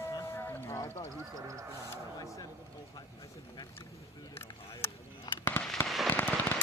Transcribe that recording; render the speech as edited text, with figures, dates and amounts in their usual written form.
Oh, I thought he said he was from Ohio. No, I said Ohio. I said Mexican food in Ohio.